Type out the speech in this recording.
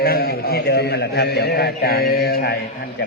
นั่งอยู่ที่เดิมนั่นแหละครับ เดี๋ยวพระอาจารย์วิชัยท่านจะ